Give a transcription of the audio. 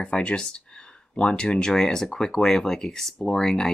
If I just want to enjoy it as a quick way of like exploring